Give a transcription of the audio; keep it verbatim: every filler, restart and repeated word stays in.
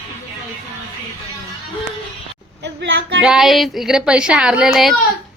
Guys, इकडे पैसे हारलेले आहेत.